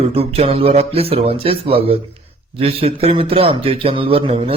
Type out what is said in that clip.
YouTube चॅनलवर आपले सर्वांचे स्वागत. जे शेतकरी मित्र आमच्या चॅनलवर नवीन.